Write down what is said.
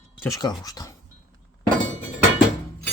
Тяжка рушта.